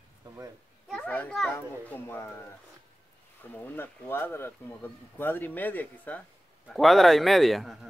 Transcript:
Samuel. Quizás estábamos como una cuadra, como cuadra y media quizás. Cuadra y media. Ajá.